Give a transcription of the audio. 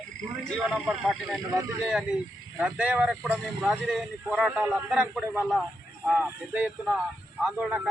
GO number 49 రద్దు చేయాలి. రద్దు అయ్యే వరకు కూడా మేము రాజీలేని పోరాటాలు అందరం కూడా ఇవాళ పెద్ద ఎత్తున ఆందోళన.